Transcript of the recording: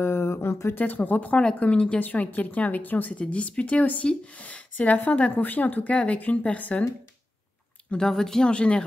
On reprend la communication avec quelqu'un avec qui on s'était disputé aussi. C'est la fin d'un conflit, en tout cas avec une personne, ou dans votre vie en général.